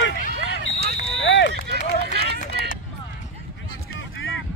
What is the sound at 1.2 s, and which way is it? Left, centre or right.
Run, left.